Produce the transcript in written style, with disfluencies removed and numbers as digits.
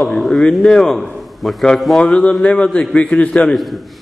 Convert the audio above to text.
Ами нямаме. Ма как може да нямате? Какви християни сте?